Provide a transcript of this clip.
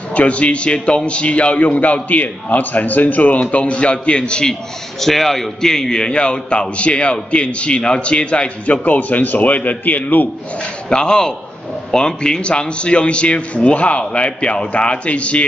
就是一些东西要用到电，然后产生作用的东西叫电器，所以要有电源，要有导线，要有电器，然后接在一起就构成所谓的电路。然后我们平常是用一些符号来表达这些。